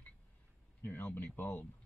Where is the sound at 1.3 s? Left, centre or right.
Left.